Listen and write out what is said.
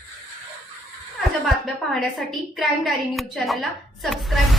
ताज्या बातम्या पाहण्यासाठी crime diary news चॅनलला सबस्क्राईब.